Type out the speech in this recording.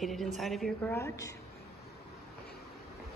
Inside of your garage.